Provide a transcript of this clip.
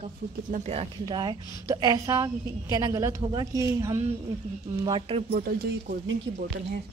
का फूल कितना प्यारा खिल रहा है। तो ऐसा कहना गलत होगा कि हम वाटर बोतल, जो ये कोल्ड ड्रिंक की बोतल है।